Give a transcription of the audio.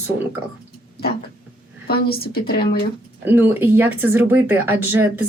Стосунках. Так, повністю підтримую. Ну і як це зробити? Адже ти